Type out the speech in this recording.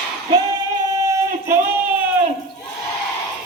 जय जवान.